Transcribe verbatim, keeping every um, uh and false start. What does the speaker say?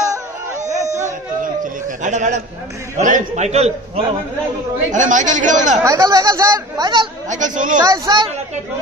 Madam madam अरे Michael. अरे Michael, इकडे बघ ना. Michael, Michael sir, Michael. Michael solo. Sir, sir.